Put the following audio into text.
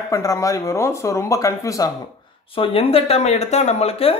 பண்ணுற மாதிரி வரும். ஸோ ரொம்ப கன்ஃபியூஸ் ஆகும். ஸோ எந்த டேர்மை எடுத்தால் நம்மளுக்கு